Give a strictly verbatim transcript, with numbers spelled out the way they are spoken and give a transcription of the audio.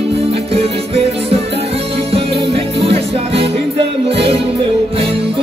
A querer ver saltar e para me encorajar, ainda me lembro meu bem.